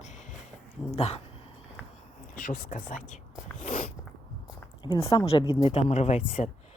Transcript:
Да. Що сказати? Він сам уже, бідний, там рветься.